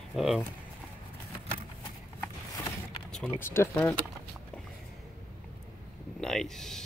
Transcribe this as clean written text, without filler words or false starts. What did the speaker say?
Uh-oh. This one looks different. Nice.